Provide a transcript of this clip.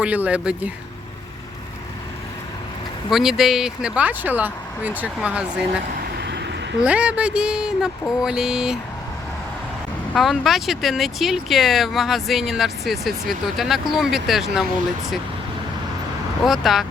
Полі лебеді. Бо ніде я їх не бачила в інших магазинах. Лебеді на полі. А он, бачите, не тільки в магазині нарциси цвітуть, а на клумбі теж на вулиці. Отак.